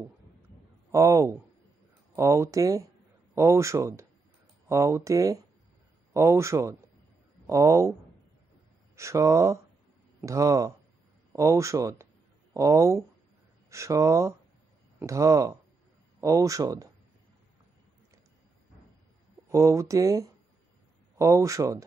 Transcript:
ঔ, ঔতে ঔষধ, ঔতে ঔষধ, ঔ ষ ধ ঔষধ, ঔ ষ ধ ঔষধ। ঔতে ঔষধ।